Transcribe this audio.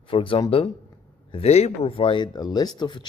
For example, they provide a list of